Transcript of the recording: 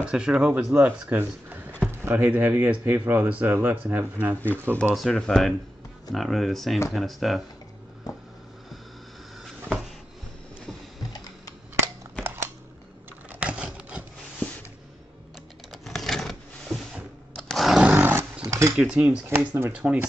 I sure hope it's Lux, because I would hate to have you guys pay for all this Lux and have it not be football certified. Not really the same kind of stuff. So pick your team's case number 20.